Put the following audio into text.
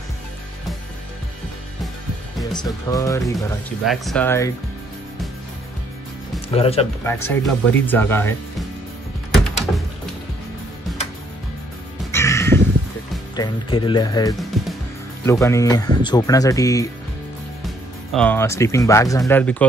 हे असं घर, ही घराची बॅक साईड. घराच्या बॅक साईडला बरीच जागा आहे. टेंट केलेले आहेत लोकांनी झोपण्यासाठी, स्लीपिंग बॅग्स आणल्या आहेत because.